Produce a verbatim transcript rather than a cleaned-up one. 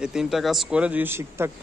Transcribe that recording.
এই তিনটা কাজ করে যদি ঠিকঠাক।